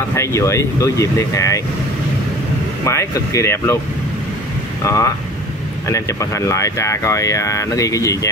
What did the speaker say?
Thấy vừa ý cứ dịp liên hệ. Máy cực kỳ đẹp luôn. Đó, anh em chụp màn hình lại tra coi nó ghi cái gì nha.